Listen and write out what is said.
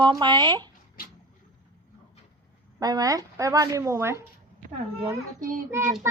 ร้อมไหม ไปไหม ไปบ้านพี่โมไหม เดี๋ยวเมื่อกี้